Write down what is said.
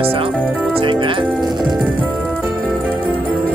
Out. We'll take that.